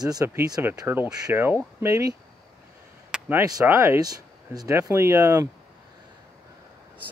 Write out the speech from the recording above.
Is this a piece of a turtle shell, maybe? Nice size. It's definitely